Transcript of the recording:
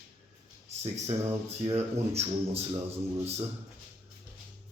86'ya 13 olması lazım burası.